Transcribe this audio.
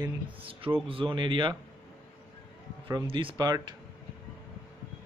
In stroke zone area from this part.